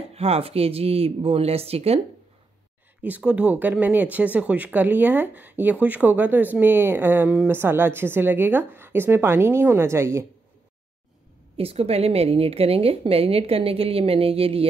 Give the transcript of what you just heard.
Half kg boneless chicken. इसको धोकर मैंने अच्छे से खुश्क कर लिया है। ये खुश्क होगा तो इसमें मसाला अच्छे से लगेगा, इसमें पानी नहीं होना चाहिए। इसको पहले मैरिनेट करेंगे। मैरिनेट करने के लिए मैंने ये लिया।